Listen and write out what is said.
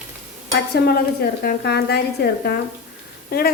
പച്ചമുളക് ചേർക്കാം, കാന്താരി ചേർക്കാം. നിങ്ങളുടെ